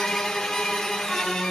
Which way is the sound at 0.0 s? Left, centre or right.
Centre.